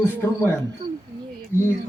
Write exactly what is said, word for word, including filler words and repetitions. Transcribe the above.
Інструмент. І